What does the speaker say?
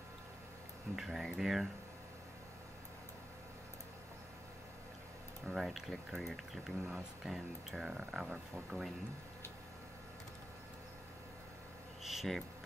Drag there, right click, create clipping mask, and our photo in shape.